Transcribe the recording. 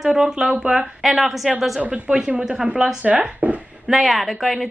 Rondlopen. En dan gezegd dat ze op het potje moeten gaan plassen. Nou ja, dan kan je